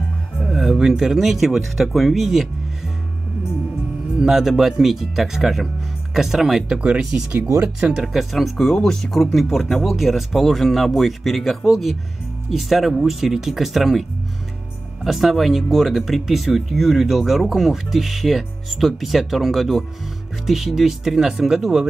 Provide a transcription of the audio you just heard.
В интернете вот в таком виде надо бы отметить, так скажем. Кострома — это такой российский город, центр Костромской области, крупный порт на Волге, расположен на обоих берегах Волги и старого устья реки Костромы. Основание города приписывают Юрию Долгорукому в 1152 году. В 1213 году во